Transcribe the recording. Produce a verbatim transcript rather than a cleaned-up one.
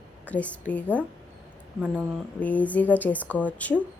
క్రిస్పీగా మనం ఈజీగా చేసుకోవచ్చు.